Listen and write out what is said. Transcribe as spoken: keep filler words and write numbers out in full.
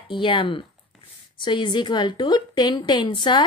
M. So is equal to ten tens are.